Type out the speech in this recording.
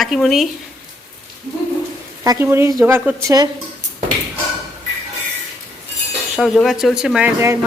কাকিমণি কাকিমণি জোগাড় করছে, সব জোগাড় চলছে মায়ের গায়ের।